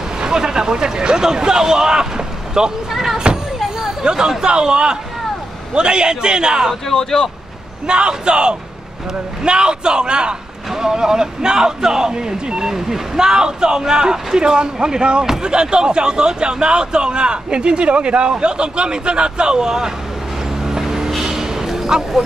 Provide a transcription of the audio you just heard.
有种揍我啊！走。有种揍我啊！我的眼镜啊！结果。孬种，孬种啦！好了好了，孬种，你眼镜，你眼镜，孬种啦！记得还给他哦。只敢动小手脚，孬种啦！眼镜记得还给他哦。有种光明正大揍我啊！啊，我。